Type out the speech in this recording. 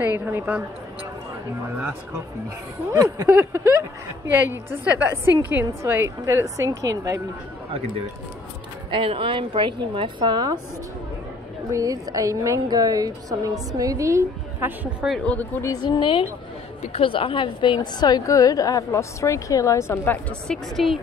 Need, honey bun. My last coffee. Yeah, you just let that sink in, sweet. Let it sink in, baby. I can do it. And I'm breaking my fast with a mango something smoothie, passion fruit, all the goodies in there. Because I have been so good, I have lost 3 kilos, I'm back to 60.